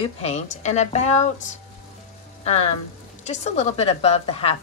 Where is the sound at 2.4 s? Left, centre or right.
Left.